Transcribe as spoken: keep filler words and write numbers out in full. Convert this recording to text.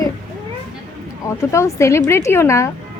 অতটাও সেলিব্রিটিও না।